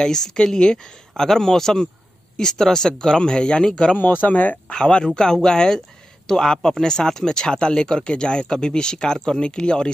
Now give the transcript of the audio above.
इसके लिए अगर मौसम इस तरह से गर्म है, यानी गर्म मौसम है, हवा रुका हुआ है, तो आप अपने साथ में छाता लेकर के जाएं कभी भी शिकार करने के लिए। और।